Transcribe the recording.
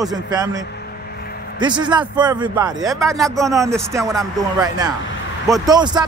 Chosen family. This is not for everybody. Everybody not gonna understand what I'm doing right now. But those that